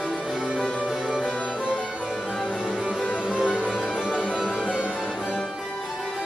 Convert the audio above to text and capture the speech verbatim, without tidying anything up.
(no speech)